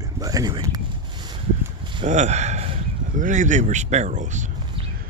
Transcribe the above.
But anyway, I believe they were sparrows.